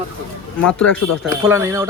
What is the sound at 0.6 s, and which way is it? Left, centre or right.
Speech, centre.